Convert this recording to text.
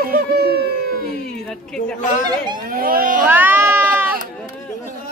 बिराद केक जाखायो।